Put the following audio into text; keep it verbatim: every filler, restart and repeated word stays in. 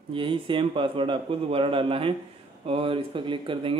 यही same password आपको दोबारा डालना है और इस पर क्लिक कर देंगे।